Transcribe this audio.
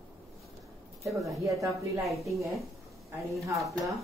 हे बघा, ही आता आपली लाइटिंग आहे आणि हा आपला.